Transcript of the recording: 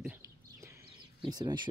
Neyse ben şu